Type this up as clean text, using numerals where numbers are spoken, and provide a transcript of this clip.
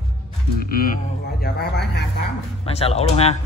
Ừ. Giờ bán 28. Bán xả lỗ luôn ha.